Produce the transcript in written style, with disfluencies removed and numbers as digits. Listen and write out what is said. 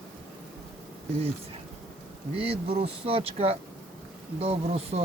Дивіться, від брусочка до брусочка.